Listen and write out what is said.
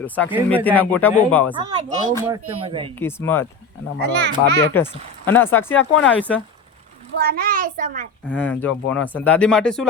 સાક્ષી મેથીના ગોટા બહુ ભાવે છે. બહુ મસ્ત મજા આવી. કિસ્મત. અને અમારો બા બેઠો છે. અને સાક્ષી, આ કોણ આવ્યું છે? હા, જો બોનો છે. દાદી માટે શું?